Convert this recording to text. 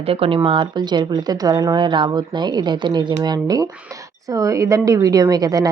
అయితే కొన్ని మార్పులు చేర్పులు అయితే త్వరలోనే రాబోతున్నాయి. ఇదైతే నిజమే అండి. సో ఇదండి వీడియో. మీకు అయితే.